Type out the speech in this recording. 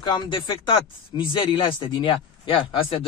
Că am defectat mizeriile astea din ea. Ia, astea.